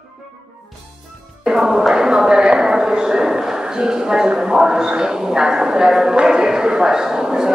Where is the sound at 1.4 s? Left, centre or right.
Centre.